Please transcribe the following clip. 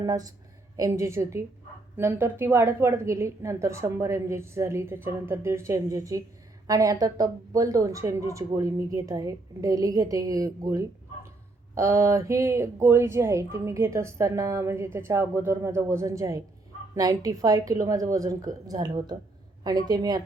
50 mgची होती. नंतर ती वाढत वाढत गेली, नंतर 100 mgची झाली, त्याच्यानंतर 150 mgची आणि आता तब्बल 200 mgची गोळी मी घेत आहे. डेली घेते ही गोळी. ही गोळी जी आहे ती मी घेत असताना म्हणजे त्याच्या अगोदर माझं वजन जे आहे 95 किलो माझं वजन झालं होतं आणि ते मी.